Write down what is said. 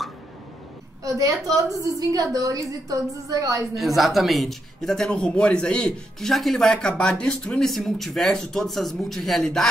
Odeia todos os Vingadores e todos os heróis, né? Exatamente. E tá tendo rumores aí que já que ele vai acabar destruindo esse multiverso, todas essas multirrealidades,